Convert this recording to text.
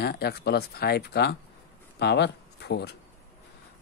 X plus 5 का power 4।